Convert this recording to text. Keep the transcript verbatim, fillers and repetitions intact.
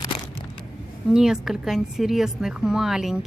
Несколько интересных маленьких.